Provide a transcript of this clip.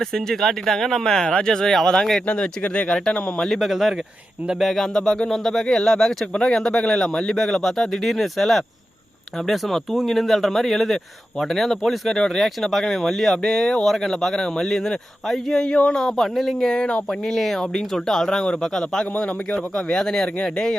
செஞ்சு காட்டிட்டாங்க நம்ம ராஜேஸ்வரி. அவ தாங்க எட்டுன்னு வந்து வச்சுக்கிறதே. கரெக்டாக நம்ம மல்லி பேக்கில் தான் இருக்குது. இந்த பேக், அந்த பேக்கு, அந்த பேக்கு, எல்லா பேக்கும் செக் பண்ணுறாங்க. எந்த பேக்கில் இல்லை. மல்லி பேக்கில் பார்த்தா திடீர்னு சிலை அப்படியே சும்மா தூங்கி நின்று எழுற மாதிரி எழுது. உடனே அந்த போலீஸ்காரியோட ரியாக்ஷனை பார்க்கவே மல்லி அப்படியே ஓரக்கண்ணில் பார்க்குறாங்க. மல்லி வந்து ஐயோ நான் பண்ணலைங்க, நான் பண்ணலே அப்படின்னு சொல்லிட்டு அழுறாங்க ஒரு பக்கம். அதை பார்க்கும்போது நமக்கே ஒரு பக்கம் வேதனையாக இருக்குங்க. டேய்.